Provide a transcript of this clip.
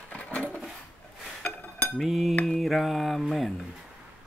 Mie ramen.